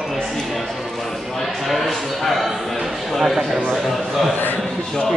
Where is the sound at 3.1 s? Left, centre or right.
Centre.